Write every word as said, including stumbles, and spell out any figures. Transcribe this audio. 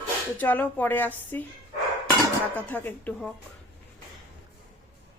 তো চলো পরে আসছি, টাকা থাক একটু হোক।